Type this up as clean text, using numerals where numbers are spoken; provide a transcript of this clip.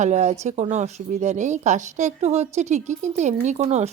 ভালো আছে, কোনো অসুবিধা নেই। কাশিটা একটু হচ্ছে ঠিকই, কিন্তু এমনি কোনো।